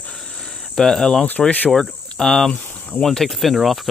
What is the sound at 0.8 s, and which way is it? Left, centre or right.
Speech, centre.